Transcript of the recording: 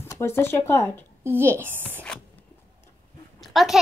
Was this your card? Yes. Okay.